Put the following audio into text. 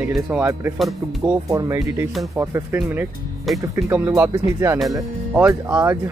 के लिए। So I prefer to go for meditation for 15 minute. 8:15 का हम लोग वापस नीचे आने वाले। और आज।